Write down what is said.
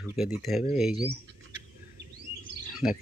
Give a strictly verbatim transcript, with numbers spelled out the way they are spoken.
ঢুকে দিতে হবে। এই যে।